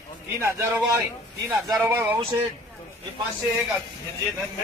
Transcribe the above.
3000 रुपये, 3000 रुपये बाबू शेठ. हे 500 एक.